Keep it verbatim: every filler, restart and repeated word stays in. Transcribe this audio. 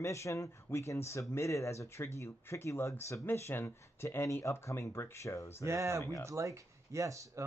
Permission, we can submit it as a tricky, TrickyLUG submission to any upcoming brick shows. That are coming Yeah, we'd up. like, yes.